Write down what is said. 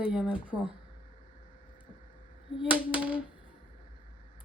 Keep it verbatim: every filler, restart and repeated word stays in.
Dajemy po jednym.